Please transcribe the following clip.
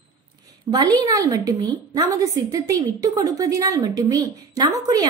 பலியினால் மட்டுமே, நமது சித்தத்தை விட்டு கொடுப்பதினால் மட்டுமே நமக்குரிய